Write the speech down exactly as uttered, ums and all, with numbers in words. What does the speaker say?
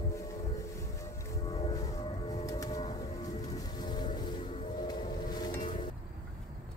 (no speech)